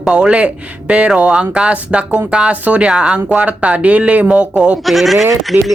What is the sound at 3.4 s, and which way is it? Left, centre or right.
Speech, right.